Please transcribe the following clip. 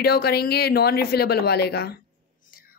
Video करेंगे non refillable वाले का।